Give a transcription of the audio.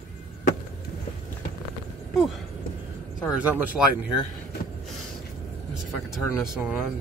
Whew. Sorry, there's not much light in here. Let's see if I can turn this on.